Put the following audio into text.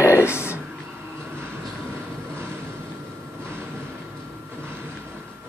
Yes.